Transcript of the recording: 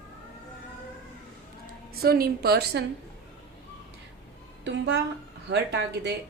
So ನಿಮ್ಮ person ತುಂಬ hurt ಆಗಿದೆ.